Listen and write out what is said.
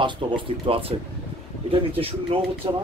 বাস্তব অস্তিত্ব আছে। এটা নিচে শূন্য হচ্ছে না।